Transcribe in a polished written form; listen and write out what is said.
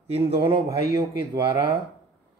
इन दोनों भाइयों के द्वारा।